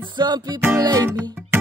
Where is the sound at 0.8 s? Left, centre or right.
Right.